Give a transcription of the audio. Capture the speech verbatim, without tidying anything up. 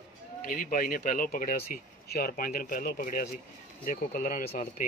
ये भी बाई ने पहलों पकड़िया सी, चार पाँच दिन पहलों पकड़िया सी। देखो कलर के साथ।